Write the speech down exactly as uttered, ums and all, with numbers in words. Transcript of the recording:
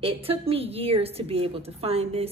It took me years to be able to find this.